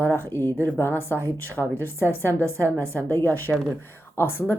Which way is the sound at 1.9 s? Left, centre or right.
Left.